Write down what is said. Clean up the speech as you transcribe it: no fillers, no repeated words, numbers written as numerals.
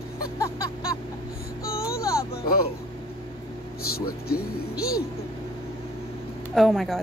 Oh. Sweat game. Oh my god.